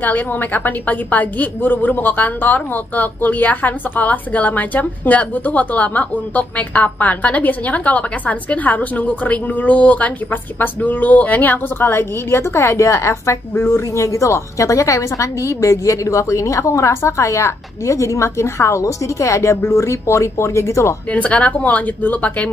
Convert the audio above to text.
Kalian mau make upan di pagi-pagi, buru-buru mau ke kantor, mau ke kuliahan, sekolah, segala macam, nggak butuh waktu lama untuk make upan. Karena biasanya kan kalau pakai sunscreen harus nunggu kering dulu kan, kipas-kipas dulu. Dan ini aku suka lagi, dia tuh kayak ada efek blurry-nya gitu loh. Contohnya kayak misalkan di bagian hidung aku ini, aku ngerasa kayak dia jadi makin halus, jadi kayak ada blurry pori-porinya gitu loh. Dan sekarang aku mau lanjut dulu pakai.